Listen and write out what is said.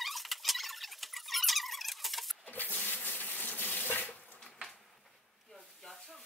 야, 야채.